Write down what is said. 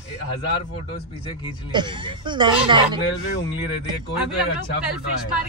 1000 photos पीछे खींच ली होंगे। नहीं। थंबनेल पे उंगली रहती है, कोई तो एक अच्छा फोटो आएगा।